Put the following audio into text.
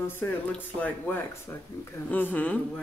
I say it looks like wax. I can kind of see the wax.